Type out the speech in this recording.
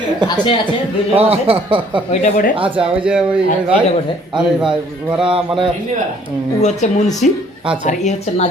আছে আছে, দুজন আছে। ওইটা বটে। আচ্ছা, ওই যে ওই ভাই। আর এইটা বটে। আর এই ভাই ওরা মানে ও হচ্ছে মুন্সি। আচ্ছা। আর ই হচ্ছে।